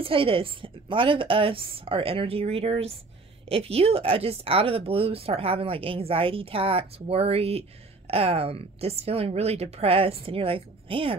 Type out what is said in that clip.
Tell you this, a lot of us are energy readers. If you just out of the blue start having like anxiety attacks, worry, just feeling really depressed, and you're like, man,